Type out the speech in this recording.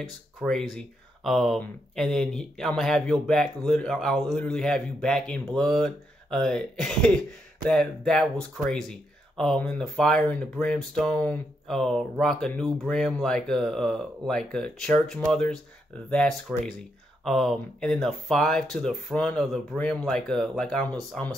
Crazy. And then I'm gonna have your back. I'll literally have you back in blood. That was crazy. And the fire and the brimstone, rock a new brim like a church mothers. That's crazy. And then the five to the front of the brim, like I'm a